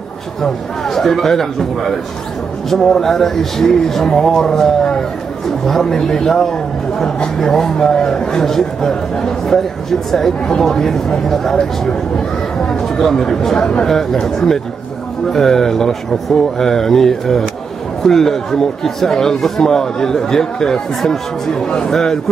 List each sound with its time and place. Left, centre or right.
0.4 s speech: centre
12.6 s speech: centre